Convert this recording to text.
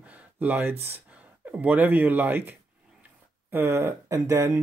lights, whatever you like. And then